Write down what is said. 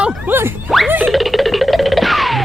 เฮ้ย